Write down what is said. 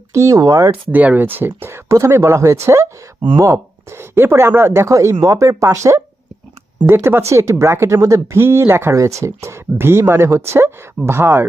কি ওয়ার্ডস দেওয়া রয়েছে। প্রথমে বলা হয়েছে মপ। এরপরে আমরা দেখো এই মপের পাশে দেখতে পাচ্ছি একটি ব্র্যাকেটের মধ্যে ভি লেখা রয়েছে। ভি মানে হচ্ছে ভার্ব।